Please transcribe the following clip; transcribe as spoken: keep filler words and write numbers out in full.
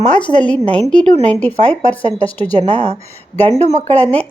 ಸಮಾಜದಲ್ಲಿ ninety to ninety five ಪರ್ಸೆಂಟಷ್ಟು ಜನ ಗಂಡು ಮಕ್ಕಳನ್ನೇ.